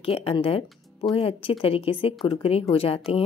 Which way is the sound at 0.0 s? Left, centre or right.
Left.